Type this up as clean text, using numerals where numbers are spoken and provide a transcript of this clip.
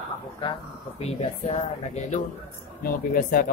Bukan kopi biasa lagèe lôn. Nyoe kopi biasa.